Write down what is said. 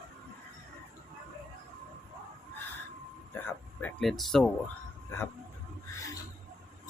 นะครับแม็กเลนโซ่นะครับ